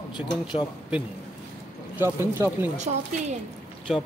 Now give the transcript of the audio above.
Chicken chopping. Chopping, chopping. Chopping.